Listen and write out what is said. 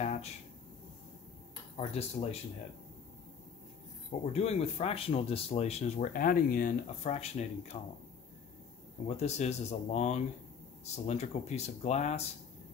Attach our distillation head. What we're doing with fractional distillation is we're adding in a fractionating column. And what this is is a long cylindrical piece of glass.